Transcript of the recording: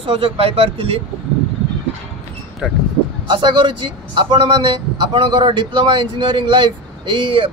ସହଯୋଗ ପାଇପାରିଥିଲି। ଆଶା କରୁଛି ଆପଣମାନେ ଆପଣଙ୍କର diploma engineering life ଏଇ।